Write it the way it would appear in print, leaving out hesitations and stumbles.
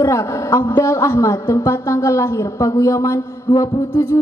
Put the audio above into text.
Gerak Afdal Ahmad, tempat tanggal lahir Paguyaman 27